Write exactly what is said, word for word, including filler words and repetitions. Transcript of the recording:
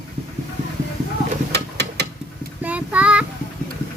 แม่พ่อ.